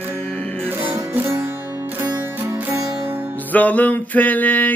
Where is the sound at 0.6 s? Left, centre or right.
Right.